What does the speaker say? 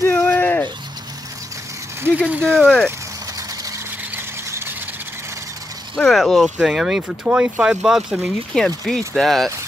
Do it! You can do it! Look at that little thing. I mean, for 25 bucks, I mean, you can't beat that.